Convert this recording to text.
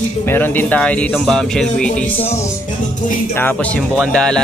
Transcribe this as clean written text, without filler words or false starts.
Meron din tayo ditong bombshell kwitis. Tapos yung bukandala.